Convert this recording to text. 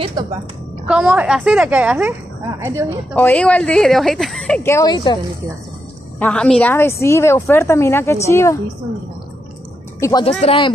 ¿Cómo? ¿Así de qué? ¿Así? Ah, es de ojito. O igual dije, de ojito. ¿Qué ojito? Ajá, mira, ve, sí, ve oferta, mira qué chiva. ¿Y cuántos traen?